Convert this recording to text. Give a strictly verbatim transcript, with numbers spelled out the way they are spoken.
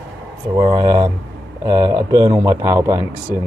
For where I am. Uh, I burn all my power banks in.